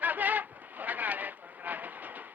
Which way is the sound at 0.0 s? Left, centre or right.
Right.